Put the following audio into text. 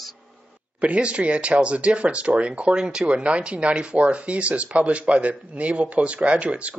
But history tells a different story. According to a 1994 thesis published by the Naval Postgraduate School,